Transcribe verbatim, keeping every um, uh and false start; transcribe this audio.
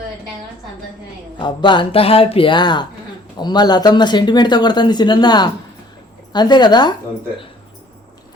పెట్టినా కూడా సంతోషమే కదా. అబ్బా, అంత హ్యాపీయా? అమ్మ, లతమ్మ సెంటిమెంట్తో కొడుతుంది చిన్న, అంతే కదా? అంతే.